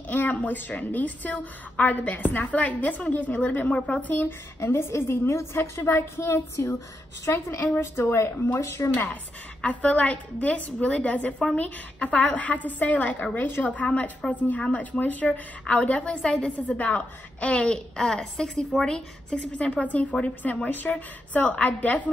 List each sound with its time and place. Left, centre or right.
0.1 s a woman's voice: left
4.6 s a woman's voice: left
7.3 s a woman's voice: left
8.5 s speech: left
8.9 s a woman's voice: left